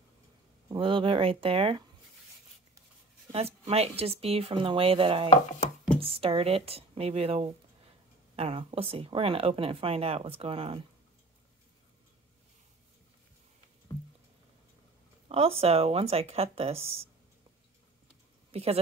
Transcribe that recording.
A little bit right there. That might just be from the way that I start it. Maybe it'll, I don't know, we'll see. We're going to open it and find out what's going on. Also, once I cut this, because